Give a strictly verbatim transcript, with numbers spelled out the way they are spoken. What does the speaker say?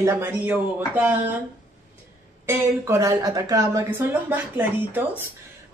El amarillo Bogotá, el coral Atacama, que son los más claritos.